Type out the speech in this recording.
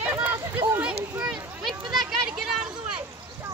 Just wait for that guy to get out of the way.